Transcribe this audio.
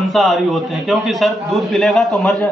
मांसाहारी होते हैं, क्योंकि सर्प दूध पी लेगा तो मर।